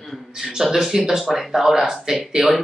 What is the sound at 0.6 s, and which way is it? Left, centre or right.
Speech, centre.